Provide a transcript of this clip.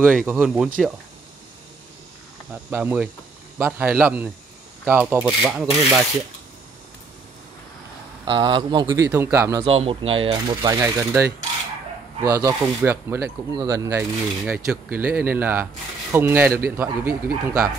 Có hơn 4 triệu. Bát 30, bát 25 này, cao to vật vã mới có hơn 3 triệu. Cũng mong quý vị thông cảm là do một vài ngày gần đây vừa do công việc mới lại cũng gần ngày nghỉ, ngày trực, kỳ lễ nên là không nghe được điện thoại quý vị, quý vị thông cảm.